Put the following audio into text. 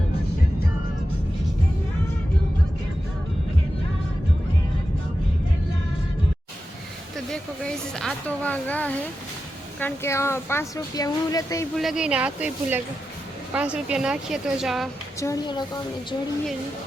તો દેખો ગાઈસ, આ તો વાગા હે, કારણ કે 5 રૂપિયા હું લેતા ભૂલે ગઈ ને આ તોય ભૂલે ગઈ. 5 રૂપિયા નાખીએ તો જ આ જડીએ કામ જડીએ નહીં.